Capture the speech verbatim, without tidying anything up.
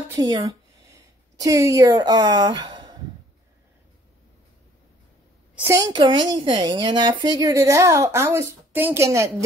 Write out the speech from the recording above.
To your, to your, uh, sink or anything, and I figured it out. I was thinking that